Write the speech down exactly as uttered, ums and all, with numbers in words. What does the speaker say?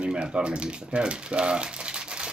Nimeä Targetissa käyttää.